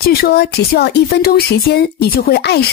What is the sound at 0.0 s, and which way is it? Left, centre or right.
Speech, left.